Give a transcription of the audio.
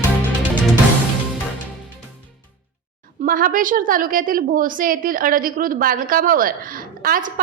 महाबळेश्वर तालुक्यातील भोसे येथील अनधिकृत बांधकामावर आज.